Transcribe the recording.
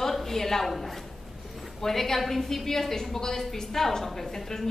Y el aula. Puede que al principio estéis un poco despistados, aunque el centro es muy